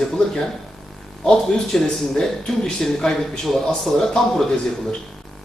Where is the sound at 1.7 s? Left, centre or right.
Centre.